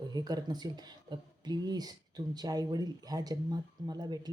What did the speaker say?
हे करत नसेल तर प्लीज तुमचे आईवडील ह्या जन्मात तुम्हाला भेटले.